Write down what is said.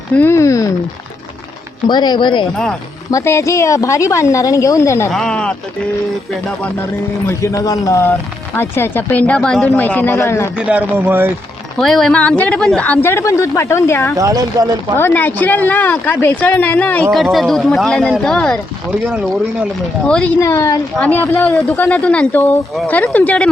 बरं आहे, बरं आहे. ना. मग आता याची भारी बांधणार आणि घेऊन जाणार. हा, आता ते पेंडा बांधणार नाही, म्हशीनं घालणार. अच्छा, पेंडा बांधून म्हशींना घालणार. आम्हाला दूध देणार मग म्हैस. होय, मग आमच्याकडे पण दूध पाठवून द्या. चालेल चालेल. हो, नॅचरल ना, काय भेसळ नाही ना इकडचं दूध म्हटल्यानंतर. ओरिजिनल ओरिजिनल मिळणार. ओरिजिनल आम्ही आपल्या दुकानातून आणतो. खरंच तुमच्याकडे.